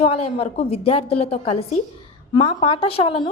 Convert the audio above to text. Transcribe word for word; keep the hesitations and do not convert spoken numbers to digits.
సచివాలయం వరకు విద్యార్థులతో కలిసి మా పాఠశాలను.